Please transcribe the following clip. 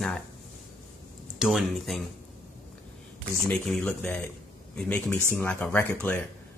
Not doing anything. It's making me look bad. It's making me seem like a record player.